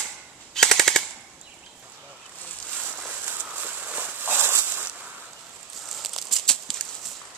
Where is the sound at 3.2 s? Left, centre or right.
Right.